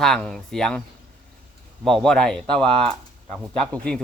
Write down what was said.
ทางเสียง เว้าบ่ได้แต่ว่าก็ฮู้จักทุกสิ่ง